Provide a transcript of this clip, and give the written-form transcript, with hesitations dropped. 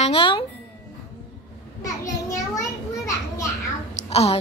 Không? Bạn gần nhau với bạn gạo. Ờ.